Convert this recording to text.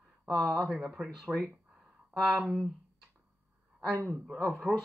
I think they're pretty sweet. And of course,